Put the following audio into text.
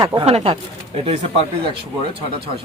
থাক, ওখানে থাক। এটা হচ্ছে পার পিস 100 করে, 6টা 600।